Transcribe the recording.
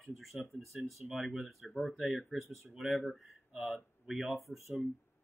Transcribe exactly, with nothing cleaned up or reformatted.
Or something to send to somebody, whether it's their birthday or Christmas or whatever. Uh, we offer some.